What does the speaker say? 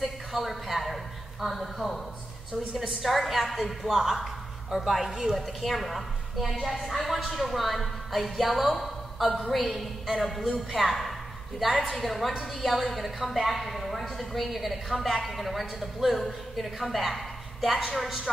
Color pattern on the cones. So he's going to start at the block, or by you at the camera. And Jackson, I want you to run a yellow, a green, and a blue pattern. You got it? So you're going to run to the yellow, you're going to come back, you're going to run to the green, you're going to come back, you're going to run to the blue, you're going to come back. That's your instruction.